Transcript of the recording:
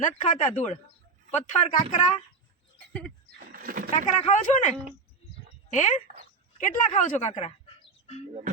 નથી ખાતા ધૂળ, પથ્થર, કાકરા? કાકરા ખાઓ છો ને? હે, કેટલા ખાઓ છો કાકરા?